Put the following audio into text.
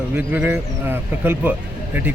वेगवेगळे प्रकल्प या ठिकाणी.